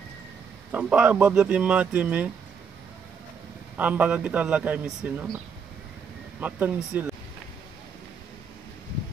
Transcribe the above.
Tan m pa wè Bob depi maten men. Ah m pa ka gentan al lakay misye non. M ap tann misye la.